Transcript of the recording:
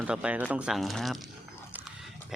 ต่อไปก็ต้องสั่งนะครับ